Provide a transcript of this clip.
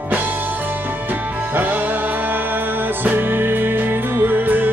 I see the